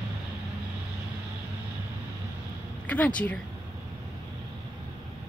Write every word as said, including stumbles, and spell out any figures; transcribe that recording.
Come on, Jeter.